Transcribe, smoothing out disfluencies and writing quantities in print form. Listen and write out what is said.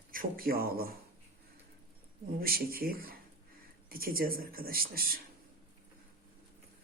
Çok yağlı. Bunu bu şekil dikeceğiz arkadaşlar.